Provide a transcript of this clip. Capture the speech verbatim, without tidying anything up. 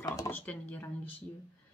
Brauche ich ständig hier reingeschiebe.